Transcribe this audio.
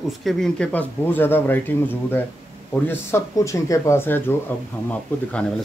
उसके भी इनके पास बहुत ज़्यादा वैरायटी मौजूद है और ये सब कुछ इनके पास है जो अब हम आपको दिखाने वाले।